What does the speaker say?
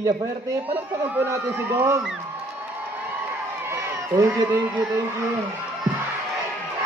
Villafuerte. Palakpakan po natin si Gov. Thank you, thank you, thank you.